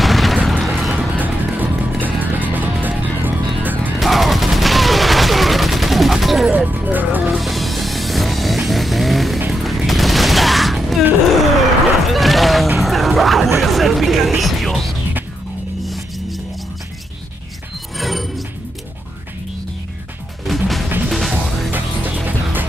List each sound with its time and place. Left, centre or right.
0.0 s music: centre
1.1 s music: right
4.0 s fusillade: centre
6.7 s music: right
7.3 s music: centre
9.5 s fusillade: centre
11.2 s a sound: centre
12.7 s music: centre
17.9 s music: centre
20.4 s music: centre
21.7 s music: right